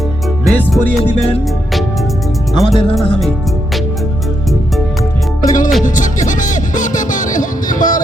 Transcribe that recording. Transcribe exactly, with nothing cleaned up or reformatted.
বেশ পরিয়ে দিবেন আমাদের রানা হামিদ। হতে পারে, হতে পারে।